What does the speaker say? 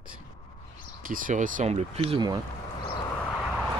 Qui se ressemblent plus ou moins.